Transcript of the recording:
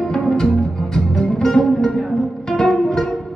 (no speech)